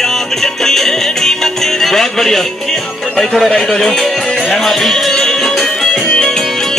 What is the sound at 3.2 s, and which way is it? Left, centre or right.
Speech, centre.